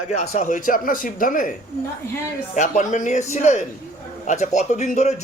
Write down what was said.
আগে আসা হয়েছে আপনার শিবধামে? না, হ্যাঁ। অ্যাপয়েন্টমেন্ট নিয়ে এসেছিলেন? আচ্ছা, কতদিন ধরে?